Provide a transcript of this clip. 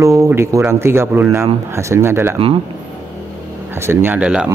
Dikurang 36, hasilnya adalah